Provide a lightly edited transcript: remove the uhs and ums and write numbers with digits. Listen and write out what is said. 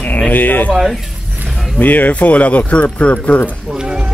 Yeah. Me hear fowl I go curb, curb, curb.